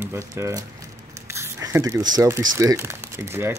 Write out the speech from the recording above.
But I had to get a selfie stick. Exactly.